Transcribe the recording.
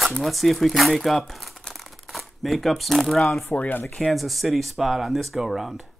And let's see if we can make up some ground for you on the Kansas City spot on this go-round.